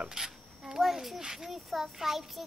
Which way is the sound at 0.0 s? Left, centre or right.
Centre.